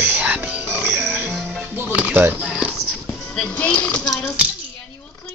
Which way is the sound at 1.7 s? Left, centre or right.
Centre.